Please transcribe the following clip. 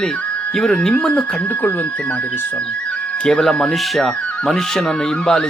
ಇವರು ನಿಮ್ಮನ್ನು ಕಂಡುಕೊಳ್ಳುವಂತೆ ಮಾಡಿರಿ ಸ್ವಾಮಿ. ಕೇವಲ ಮನುಷ್ಯ ಮನುಷ್ಯನನ್ನು ಹಿಂಬಾಲಿಸಿ.